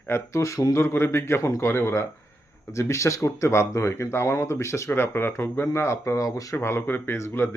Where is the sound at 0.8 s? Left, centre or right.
Left.